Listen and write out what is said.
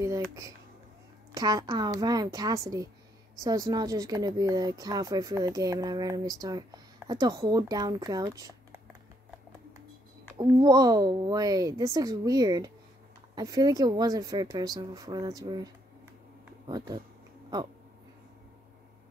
Like, oh, right, I'm Cassidy. So it's not just gonna be like halfway through the game and I randomly start. I have to hold down crouch. Whoa, wait, this looks weird. I feel like it wasn't third person before. That's weird. What the? Oh.